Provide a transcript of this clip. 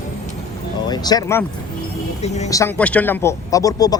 Okay. Sir, ma'am, isang question lang po. Pabor po ba